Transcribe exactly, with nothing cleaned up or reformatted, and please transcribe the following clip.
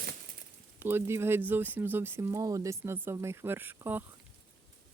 Плодів геть зовсім зовсім мало, десь на самих вершках.